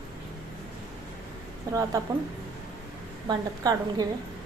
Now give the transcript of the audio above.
सर्व आता आपण भांड्यात काढून घेऊया.